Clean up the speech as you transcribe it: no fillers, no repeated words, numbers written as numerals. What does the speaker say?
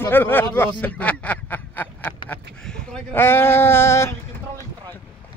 Ah.